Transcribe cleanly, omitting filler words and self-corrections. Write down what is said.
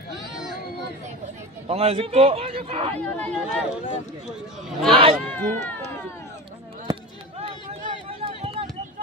Pangai zikko. Ku.